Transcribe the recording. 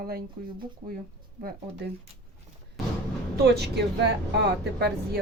Маленькою буквою В1. Точки ВА тепер з'єднані.